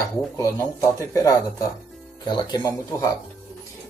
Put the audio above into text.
A rúcula não tá temperada, tá? Porque ela queima muito rápido.